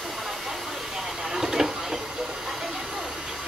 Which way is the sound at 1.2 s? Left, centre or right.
Centre.